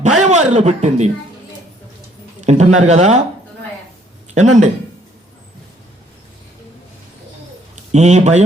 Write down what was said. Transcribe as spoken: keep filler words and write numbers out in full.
భయం వారిలో పుట్టింది. వింటున్నారు కదా? వినండి. ఈ భయం.